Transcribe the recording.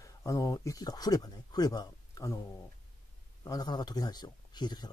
雪が降ればね、降れば、なかなか溶けないですよ。冷えてきたから。